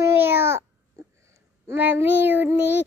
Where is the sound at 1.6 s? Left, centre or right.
Right.